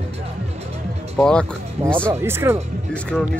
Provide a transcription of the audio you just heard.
Pa onako, nisam. Dobro, iskreno. Iskreno.